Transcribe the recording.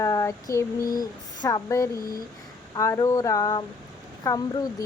Kemi, Sabari, Arora, Kamruddin.